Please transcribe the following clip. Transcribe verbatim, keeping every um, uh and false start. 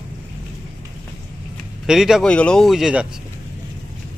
ফেরিটা কই গেল? ওই যে যাচ্ছে।